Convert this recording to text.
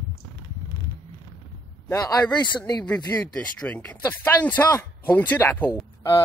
Now, I recently reviewed this drink, the Fanta Haunted Apple.